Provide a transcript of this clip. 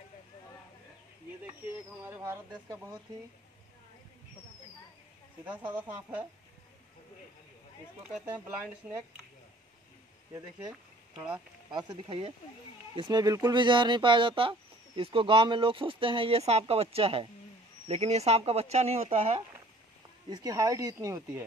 ये देखिए, एक हमारे भारत देश का बहुत ही सीधा साधा सांप है, इसको कहते हैं ब्लाइंड स्नेक। ये देखिए, थोड़ा पास से दिखाइए, इसमें बिल्कुल भी जहर नहीं पाया जाता। इसको गांव में लोग सोचते हैं ये सांप का बच्चा है, लेकिन ये सांप का बच्चा नहीं होता है, इसकी हाइट ही इतनी होती है।